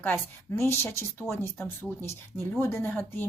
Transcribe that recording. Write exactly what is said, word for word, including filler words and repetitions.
Якась нижча частотність, там сутність, ні люди негативні.